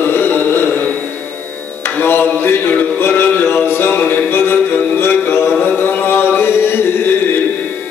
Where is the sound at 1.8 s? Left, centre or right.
Left.